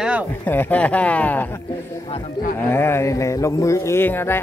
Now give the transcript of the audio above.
นี่แหละ ลงมือเอง ได้